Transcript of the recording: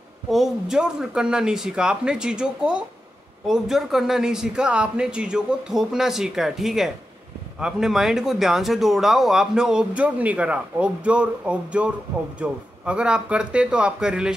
Observe करना नहीं सीखा, आपने चीज़ों को ऑब्जर्व करना नहीं सीखा, आपने चीज़ों को थोपना सीखा है, ठीक है। आपने माइंड को ध्यान से दौड़ाओ, आपने ऑब्जर्व नहीं करा। Observe, observe, observe अगर आप करते तो आपका रिलेशन।